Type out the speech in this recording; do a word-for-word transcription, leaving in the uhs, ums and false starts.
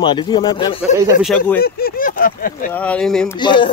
Man, did you remember? Is that fish go? All in him back.